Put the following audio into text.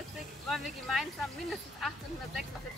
Wollen wir gemeinsam mindestens 1846